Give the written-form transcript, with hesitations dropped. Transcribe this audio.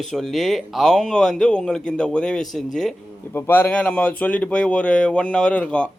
சொல்லி அவங்க வந்து உங்களுக்கு இந்த உதவி செஞ்சு, இப்போ பாருங்கள், நம்ம சொல்லிட்டு போய் ஒரு 1 hour இருக்கும்.